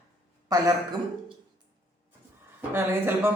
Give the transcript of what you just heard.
പലർക്കും, അല്ലെങ്കിൽ ചിലപ്പം.